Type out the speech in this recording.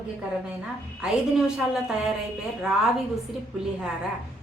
ఆరోగ్యకరమైన 5 నిమిషాల్లో తయారైపోయే రావి ఉసిరి పులిహార.